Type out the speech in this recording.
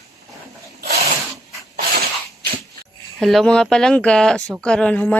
Hello mga palangga. So karon human.